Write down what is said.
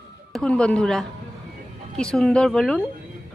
দেখুন বন্ধুরা, কি সুন্দর বলুন।